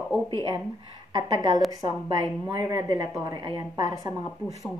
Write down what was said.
OPM at Tagalog song by Moira De La Torre. Ayan, para sa mga pusong